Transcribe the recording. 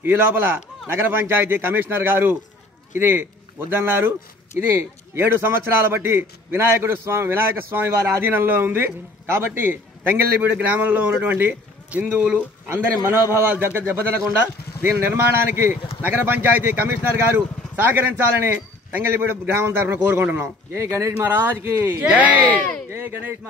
ఈ లోపల నగర పంచాయతీ కమిషనర్ గారు ఇది వద్దన్నారు. ఇది 7 సంవత్సరాల బట్టి వినాయక స్వామి వారి ఆధీనంలో ఉంది. కాబట్టి తంగెళ్లమూడి గ్రామంలో ఉన్నటువంటి హిందువులు అందరి మనోభావాలు దెబ్బతినకుండా దీని నిర్మాణానికి నగర పంచాయతీ కమిషనర్ గారు సహకరించాలని తంగెళ్లమూడి గ్రామం తరఫున కోరుకుంటున్నాం. జై గణేష్ మహారాజ్ కి జై. జై గణేష్.